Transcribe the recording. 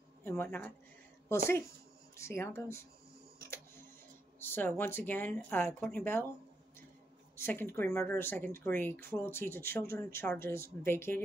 And whatnot. We'll see. See how it goes. So once again, Courtney Bell, second degree murder, second degree cruelty to children, charges vacated.